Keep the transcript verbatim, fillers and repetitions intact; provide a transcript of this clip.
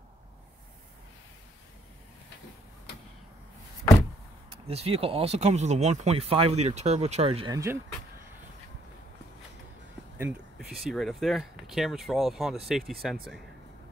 This vehicle also comes with a one point five liter turbocharged engine. And if you see right up there, the cameras for all of Honda safety sensing.